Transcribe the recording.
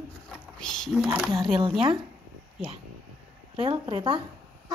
Wih, ini ada relnya ya, rel kereta.